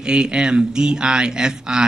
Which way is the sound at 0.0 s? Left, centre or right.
Centre.